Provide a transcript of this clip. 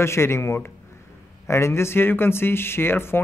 Sharing mode. And in this here you can see share phone.